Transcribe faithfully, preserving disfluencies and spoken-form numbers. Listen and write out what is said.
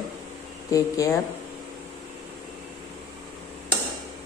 Take care.